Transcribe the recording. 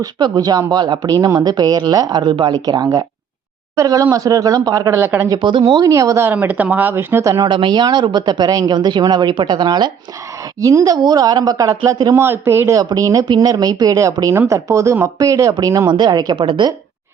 புஷ்ப குஜாம்பாள் அப்படின்னு வந்து பெயரில் அருள்பாலிக்கிறாங்க. தேவர்களும் அசுரர்களும் பார்க்கடலை கடைஞ்ச போது மோகினி அவதாரம் எடுத்த மகாவிஷ்ணு தன்னோட மெய்யான ரூபத்தை பெற இங்கே வந்து சிவனை வழிபட்டதுனால இந்த ஊர் ஆரம்ப காலத்தில் திருமால் பேடு அப்படின்னு, பின்னர் மெய்ப்பேடு அப்படின்னும், தற்போது மப்பேடு அப்படின்னும் வந்து அழைக்கப்படுது.